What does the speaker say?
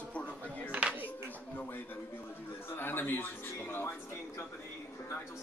Support over the years. There's no way that we'd be able to do this. And the music's coming off. Weinstein Company, Nigel.